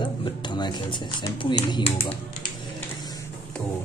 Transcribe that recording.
But हमारे ख्याल से शैम्पू ये नहीं होगा। तो।